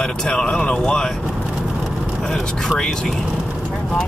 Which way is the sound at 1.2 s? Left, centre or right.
Centre.